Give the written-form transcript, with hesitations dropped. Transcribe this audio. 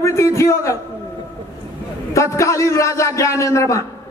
प्रवृत्ति थियो तत्कालीन राजा ज्ञानेन्द्रमा।